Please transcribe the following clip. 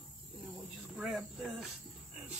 And we just grab this.